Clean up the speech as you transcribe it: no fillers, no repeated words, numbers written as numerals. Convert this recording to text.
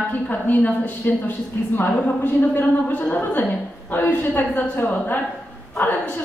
Kilka dni na święto Wszystkich Zmarłych, a później dopiero na Boże Narodzenie. No już się tak zaczęło, tak? Ale myślę,